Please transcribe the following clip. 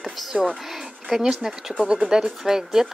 Это все. И, конечно, я хочу поблагодарить своих деток.